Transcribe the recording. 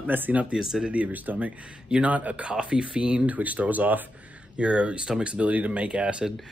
Messing up the acidity of your stomach. You're not a coffee fiend, which throws off your stomach's ability to make acid.